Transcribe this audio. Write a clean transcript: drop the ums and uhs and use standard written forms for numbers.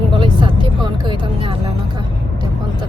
บริษัทที่พรเคยทำงานแล้วนะคะ เดี๋ยวพรจะ